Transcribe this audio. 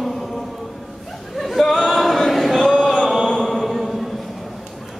Coming home.